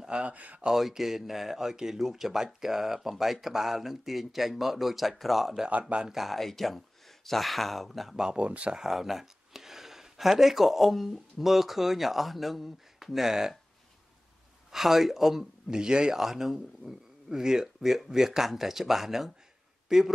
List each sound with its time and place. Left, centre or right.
0.1 s speech: right
0.4 s speech: right
0.7 s speech: centre
5.7 s speech: right
6.0 s speech: centre
8.2 s speech: right
8.5 s speech: right
8.7 s speech: centre
14.7 s speech: centre
15.8 s speech: centre
16.2 s speech: centre